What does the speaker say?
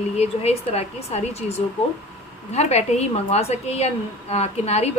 लिए जो है इस तरह की सारी चीज़ों को घर बैठे ही मंगवा सके या किनारी।